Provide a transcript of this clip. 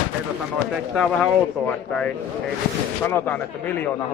Heitä sanoo, että eikö tämä vähän outoa, että ei niin sanotaan, että miljoona.